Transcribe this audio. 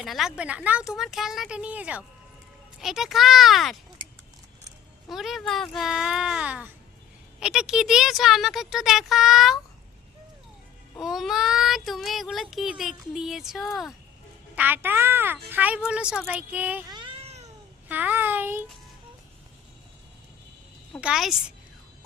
না, লাগবে না, নাও তোমার খেলনাটা নিয়ে যাও। এটা কার? ওরে বাবা, এটা কি দিয়েছো আমাকে একটু দেখাও। ও মা, তুমি এগুলো কি দিয়েছো? টাটা, হাই বলো সবাইকে। Hi guys.